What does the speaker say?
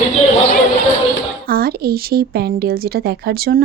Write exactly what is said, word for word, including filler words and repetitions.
আর এই সেই প্যান্ডেল যেটা দেখার জন্য।